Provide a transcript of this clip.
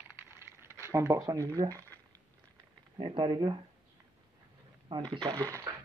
Unbox ni dulu lah. Ni tarik dulu. Ni pisah dia.